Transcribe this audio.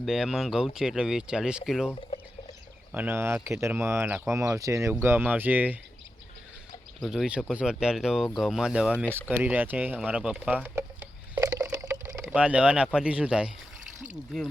2 મણ ઘઉં છે એટલે 20-40 કિલો અને આ ખેતરમાં નાખવામાં આવશે અને ઉગાવવામાં આવશે. તો જોઈ શકો છો, અત્યારે તો ઘઉંમાં દવા મિક્સ કરી રહ્યા છે અમારા પપ્પા. પપ્પા, દવા નાખવાથી શું થાય?